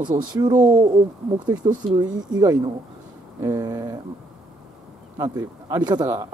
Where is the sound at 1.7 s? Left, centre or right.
Centre.